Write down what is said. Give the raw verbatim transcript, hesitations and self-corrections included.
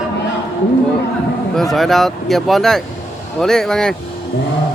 โอ้เพื่อนสอยดาวเก็บบอลได้โอเล่ว่าไง